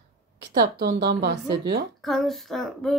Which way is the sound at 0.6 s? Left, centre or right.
Right.